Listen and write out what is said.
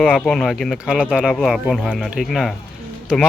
আপন হয়, কিন্তু খালা তো আর আপন হয় না, ঠিক না? তো।